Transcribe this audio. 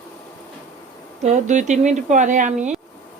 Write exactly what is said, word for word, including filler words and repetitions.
তো দুই তিন মিনিট পরে আমি।